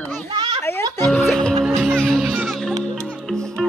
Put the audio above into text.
Ayan.